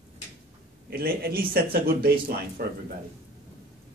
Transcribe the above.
It at least sets a good baseline for everybody.